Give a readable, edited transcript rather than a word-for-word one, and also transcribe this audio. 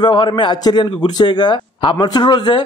వ్యవహారమే ఆశ్చర్యానికి గురిచేయగా ఆ మరుసటి రోజే.